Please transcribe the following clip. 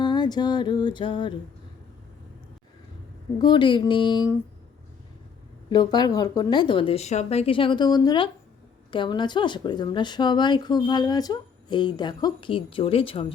ঝরো ঝরো। Good evening, লোপার ঘরকন্যায় তোমাদের সবাইকে স্বাগত। বন্ধুরা, কেমন আছো? আশা করি তোমরা সবাই খুব ভালো আছো। এই দেখো কি জোরে ঝমঝম।